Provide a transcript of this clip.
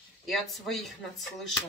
И от своих наслышана.